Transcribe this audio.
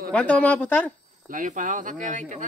¿Cuánto vamos a apostar? El año pasado saqué 20.